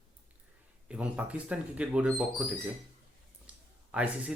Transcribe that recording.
এবং পাকিস্তান ক্রিকেট বোর্ডের পক্ষ থেকে আইসিসির।